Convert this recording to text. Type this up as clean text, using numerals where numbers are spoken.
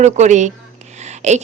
করি। এই।